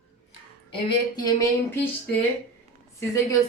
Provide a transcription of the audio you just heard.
Evet, yemeğim pişti. Size göster.